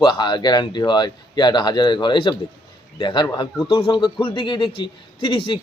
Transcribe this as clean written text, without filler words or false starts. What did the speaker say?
Guarantee হয় কি একটা হাজারের ঘর, এইসব দেখি। দেখার আমি প্রথম সংখ্যা খুলতে গিয়ে দেখছি 36।